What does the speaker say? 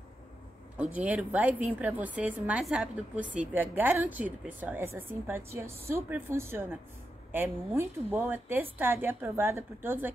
O dinheiro vai vir para vocês o mais rápido possível. É garantido, pessoal. Essa simpatia super funciona. É muito boa, testada e aprovada por todos.